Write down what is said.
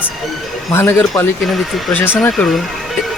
महानगरपालिकेने देखील प्रशासनाकडून.